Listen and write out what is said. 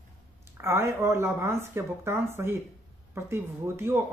आय और लाभांश के भुगतान सहित प्रतिभूतियों।